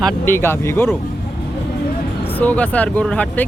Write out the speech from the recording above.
হাড্ডি গাভী গরু। চৌগাছার গরুর হাট থেকে।